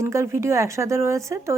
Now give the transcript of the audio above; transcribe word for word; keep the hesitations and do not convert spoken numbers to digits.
দিনকার ভিডিও একসাথে রয়েছে। তো।